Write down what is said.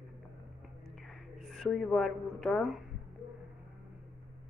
Suyu var burada.